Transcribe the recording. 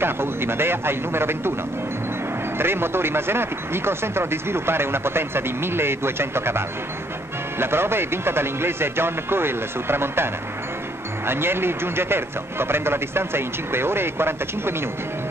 Capo Ultima Dea ha il numero 21. Tre motori Maserati gli consentono di sviluppare una potenza di 1200 cavalli. La prova è vinta dall'inglese John Coyle su Tramontana. Agnelli giunge terzo, coprendo la distanza in 5 ore e 45 minuti.